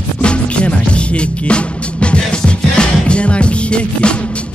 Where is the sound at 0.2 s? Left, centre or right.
Left.